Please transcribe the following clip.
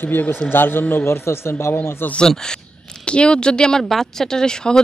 বিয়ে করছেন, যার জন্য ঘর চাচ্ছেন, বাবা মা চাচ্ছেন। কেউ যদি আমার বাচ্চাটারে সহ।